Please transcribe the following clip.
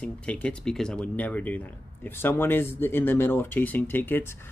Tickets, because I would never do that. If someone is in the middle of chasing tickets,